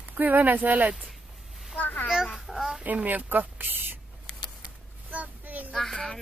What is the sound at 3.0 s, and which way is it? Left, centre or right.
Speech, right.